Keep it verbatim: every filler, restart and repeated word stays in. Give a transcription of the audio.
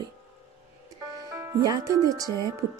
Iată de ce putem